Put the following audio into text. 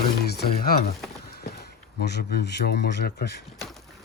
Nie jest zajechana. Może bym wziął, może jakaś.